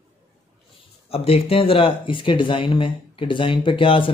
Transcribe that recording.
अब देखते हैं ज़रा इसके डिज़ाइन में कि डिज़ाइन पे क्या असर।